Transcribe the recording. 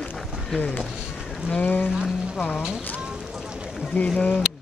โอเค หนึ่ง สอง อีกทีหนึ่ง